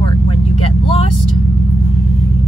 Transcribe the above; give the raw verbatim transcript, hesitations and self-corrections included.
When you get lost.